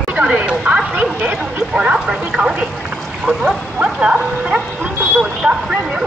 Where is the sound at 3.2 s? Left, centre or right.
Centre.